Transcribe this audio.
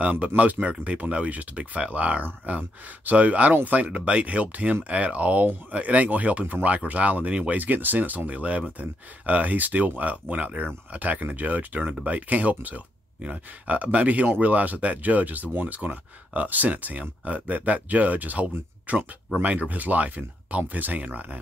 But most American people know he's just a big fat liar. So I don't think the debate helped him at all. It ain't going to help him from Rikers Island anyway. He's getting sentenced on the 11th, and he still went out there attacking the judge during the debate. Can't help himself. You know, maybe he don't realize that that judge is the one that's going to sentence him. That judge is holding Trump's remainder of his life in the palm of his hand right now.